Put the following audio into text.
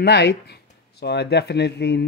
Night, so I definitely